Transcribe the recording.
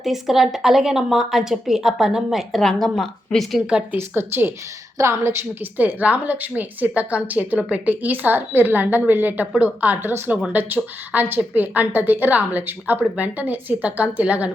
తీసుకురా అంటే అలాగేనమ్మా అని చెప్పి ఆ పనమ్మాయి రంగమ్మ విజిటింగ్ కార్డ్ తీసుకొచ్చి రామలక్ష్మికి ఇస్తే రామలక్ష్మి సీతాకాంత్ చేతిలో పెట్టి ఈసారి మీరు లండన్ వెళ్ళేటప్పుడు ఆ అడ్రస్లో ఉండొచ్చు అని చెప్పి అంటది రామలక్ష్మి. అప్పుడు వెంటనే సీతాకాంత్ ఇలాగ.